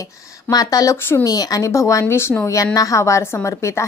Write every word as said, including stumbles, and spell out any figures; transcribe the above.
माता लक्ष्मी आणि भगवान विष्णू यांना हा वार समर्पित आहे.